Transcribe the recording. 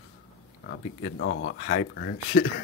I'll be getting all hyper and shit.